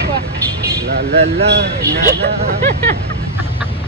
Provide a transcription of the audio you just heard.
La la la la la.